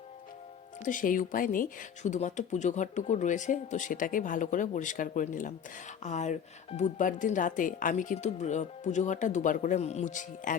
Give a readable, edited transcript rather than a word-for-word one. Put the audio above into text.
তো সেই উপায় নেই, শুধুমাত্র পুজো ঘরটুকু রয়েছে, তো সেটাকে ভালো করে পরিষ্কার করে নিলাম। আর বুধবার দিন রাতে আমি কিন্তু পুজো ঘরটা দুবার করে মুছি।